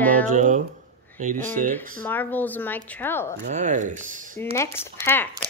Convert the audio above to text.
Mojo, 86. And Marvel's Mike Trout. Nice. Next pack.